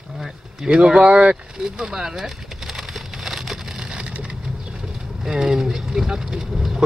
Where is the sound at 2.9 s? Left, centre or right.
Centre.